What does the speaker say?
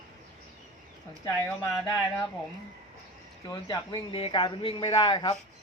สนใจก็มาได้นะครับผม จูนจากวิ่งดีกลายเป็นวิ่งไม่ได้ครับ